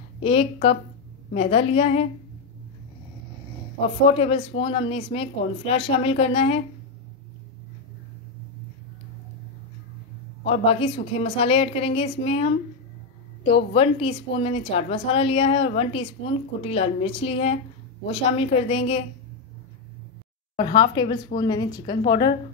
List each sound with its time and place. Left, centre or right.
0.2 s a woman's voice: left
4.0 s a woman's voice: left
10.4 s a woman's voice: left
20.5 s a woman's voice: centre